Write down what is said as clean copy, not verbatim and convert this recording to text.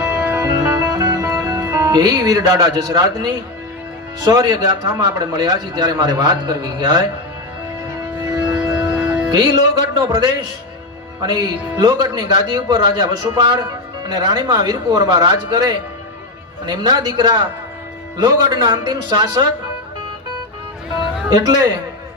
કે એ વીર દાડા જસરાજની શૌર્ય ગાથામાં આપણે મળ્યા છીએ ત્યારે મારે વાત કરવી ગયા કે ઈ લોહગઢનો પ્રદેશ અને ઈ લોહગઢની ગાદી ઉપર રાજા વસુપાળ અને રાણીમાં વીરકુંવરબા રાજ કરે અને એમના દીકરા લોહગઢના અંતિમ શાસક એટલે.